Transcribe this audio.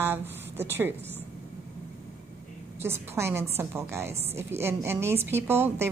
The truth. Just plain and simple, guys. And these people, they